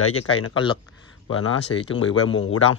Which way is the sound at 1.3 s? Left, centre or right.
Left.